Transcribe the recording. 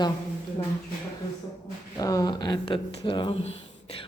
Да. Так високо. Этот,